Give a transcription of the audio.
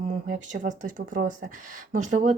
Якщо вас хтось попросить. Можливо,